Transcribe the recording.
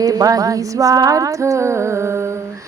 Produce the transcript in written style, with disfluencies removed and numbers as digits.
बाही स्वार्थ.